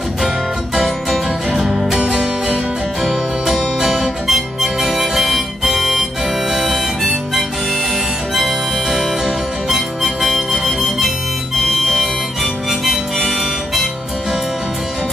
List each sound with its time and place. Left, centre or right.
1.5 s music: centre
3.0 s music: centre
6.5 s harmonica: centre
8.4 s harmonica: centre
10.2 s music: centre
12.8 s harmonica: centre